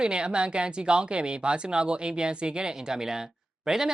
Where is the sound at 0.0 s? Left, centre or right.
Right.